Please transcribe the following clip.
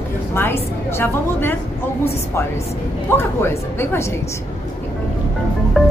Mas já vamos ver alguns spoilers. Pouca coisa, vem com a gente.